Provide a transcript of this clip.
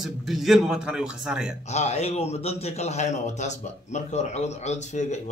Bilyan ba mataqaana ayuu khasaaraya. Ha, ayagoo dantay ka lahayn oo taasba marka hore codod feega.